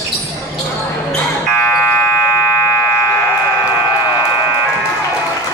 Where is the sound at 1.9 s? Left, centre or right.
Left.